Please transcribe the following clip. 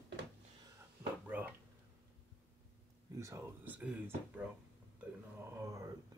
Look, bro. These hoes is easy, bro. They not hard.